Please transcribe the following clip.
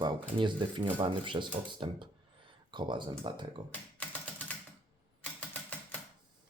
Wałka, niezdefiniowany przez odstęp koła zębatego.